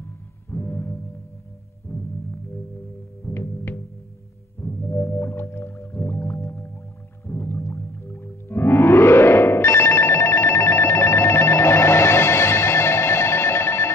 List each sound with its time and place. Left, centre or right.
0.0 s music: left
3.3 s music: left
7.2 s whale vocalization: left